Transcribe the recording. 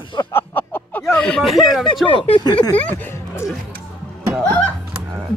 Yo, we my beer, I'm choke. Yeah.